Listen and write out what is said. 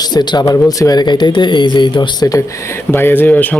Set rubber বলছি বাইরে কাইটাইতে, এই যে এই 10 সেটের বাইরে যেভাবে।